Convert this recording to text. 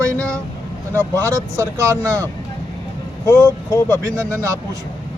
અને ભારત સરકારને ખૂબ ખૂબ અભિનંદન આપું છું.